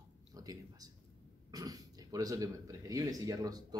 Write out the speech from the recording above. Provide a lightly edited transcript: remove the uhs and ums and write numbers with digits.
No tienen base. Es por eso que es preferible sellarlos.